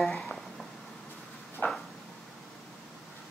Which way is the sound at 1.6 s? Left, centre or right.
Left.